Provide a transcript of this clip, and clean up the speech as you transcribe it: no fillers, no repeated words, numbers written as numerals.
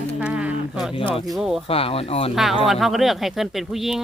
ผ้า ห่อพี่โบ ฝ้าอ่อนๆ ผ้าอ่อนเฮาก็เลือกให้เพิ่นเป็นผู้หญิง